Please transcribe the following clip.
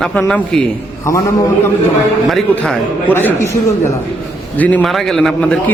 আপনার নাম কি? আমার নাম মোহাম্মদ কামরুজ্জামান। বাড়ি কোথায়? বাড়ি কিশোরগঞ্জ জেলা। যিনি মারা গেলেন আপনাদের কি?